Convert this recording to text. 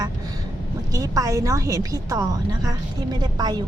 เมื่อกี้ไปเนาะเห็นพี่ต่อนะคะ ที่ไม่ได้ไปอยู่